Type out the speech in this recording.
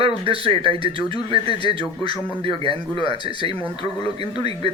উদ্দেশ্য এটাই যে যজুর্বেদে যে যজ্ঞ সম্বন্ধীয় জ্ঞানগুলো আছে সেই মন্ত্রগুলো কিন্তু ঋগ্বেদ।